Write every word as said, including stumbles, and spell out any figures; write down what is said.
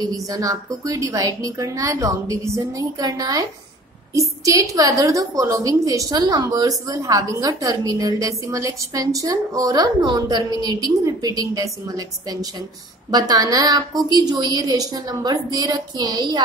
Division. आपको कोई divide नहीं करना है, लॉन्ग डिवीजन नहीं करना है। State whether the following rational numbers will having a terminal decimal expansion or a non-terminating repeating decimal expansion. बताना है आपको कि जो ये रेशनल नंबर्स दे रखे हैं ये।